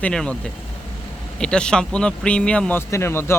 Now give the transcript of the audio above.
মসলিনের মধ্যে, এটা সম্পূর্ণ প্রিমিয়াম মসলিনের মধ্যে।